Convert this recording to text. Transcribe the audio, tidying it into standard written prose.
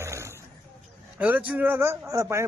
ఎవరు వచ్చింది చూడగా అలా పైన.